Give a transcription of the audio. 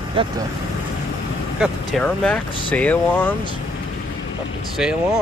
Got the TerraMax sail-ons. Fucking sail